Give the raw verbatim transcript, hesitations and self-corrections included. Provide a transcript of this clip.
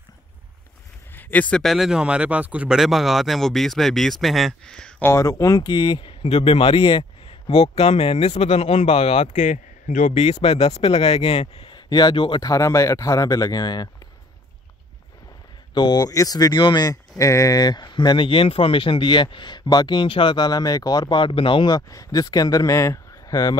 इससे पहले जो हमारे पास कुछ बड़े बागात हैं वो बीस बाई बीस पे हैं और उनकी जो बीमारी है वो कम है निस्बतन उन बागात के जो बीस बाई दस पे लगाए गए हैं या जो अठारह बाई अठारह पे लगे हुए हैं। तो इस वीडियो में ए, मैंने ये इन्फॉर्मेशन दी है। बाकी इंशाअल्लाह ताला मैं एक और पार्ट बनाऊंगा जिसके अंदर मैं।